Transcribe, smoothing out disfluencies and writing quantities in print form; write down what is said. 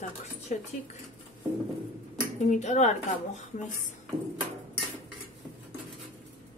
დაგრჩეთ იქ, იმიტომ რომ არ გამოხმეს.